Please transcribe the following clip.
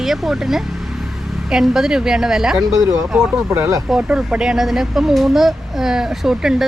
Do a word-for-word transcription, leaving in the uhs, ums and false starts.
ഈ പോട്ടിന് എൺപത് രൂപയാണ് വില. എൺപത് രൂപ പോട്ട് ഉൾപ്പെടെ അല്ലേ? പോട്ട് ഉൾപ്പെടെയാണ്. ഇതിന് ഇപ്പം മൂന്ന് ഷൂട്ടുണ്ട്.